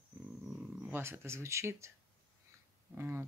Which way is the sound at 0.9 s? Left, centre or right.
Right.